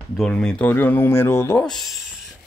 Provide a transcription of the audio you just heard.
Dormitorio número 2.